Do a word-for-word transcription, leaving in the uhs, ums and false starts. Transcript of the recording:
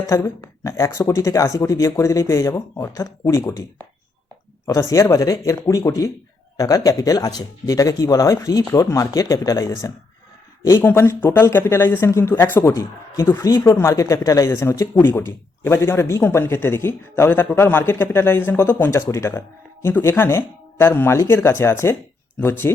থাকবে না একশো কোটি থেকে আশি কোটি বিয়োগ করে দিলেই পেয়ে যাব, অর্থাৎ কুড়ি কোটি। অর্থাৎ শেয়ার বাজারে এর কুড়ি কোটি টাকার ক্যাপিটাল আছে, যেটাকে কি বলা হয়? Free float market capitalisation. এই কোম্পানির টোটাল ক্যাপিটালাইজেশন কিন্তু একশো কোটি, কিন্তু free float market capitalisation হচ্ছে কুড়ি কোটি। এবার যদি আমরা বি কোম্পানির ক্ষেত্রে দেখি, তাহলে তার total market capitalisation কত? পঞ্চাশ কোটি টাকার। কিন্তু এখানে তার মালিকের কাছে আছে ধরছি।